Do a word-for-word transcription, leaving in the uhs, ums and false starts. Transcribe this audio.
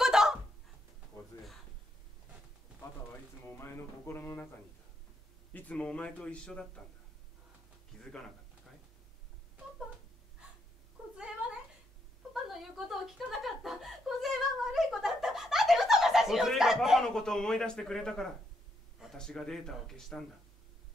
こと。梢、パパはいつもお前の心の中にいた。いつもお前と一緒だったんだ。気づかなかったかい？パパ、梢はね、パパの言うことを聞かなかった。梢は悪い子だった。なんで嘘の写真を使って。梢がパパのことを思い出してくれたから、私がデータを消したんだ。